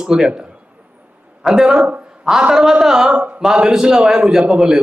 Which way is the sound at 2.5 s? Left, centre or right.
Centre.